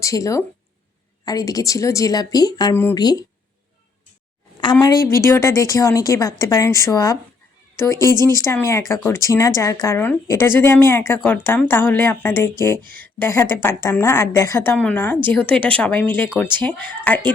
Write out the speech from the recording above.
ছিল, আর এদিকে ছিল জিলাপি আর মুড়ি। আমার এই ভিডিওটা দেখে অনেকেই ভাবতে পারেন সোয়াব, তো এই জিনিসটা আমি একা করছি না, যার কারণ এটা যদি আমি একা করতাম তাহলে আপনাদেরকে দেখাতে পারতাম না আর দেখাতামও না, যেহেতু এটা সবাই মিলে করছে। আর।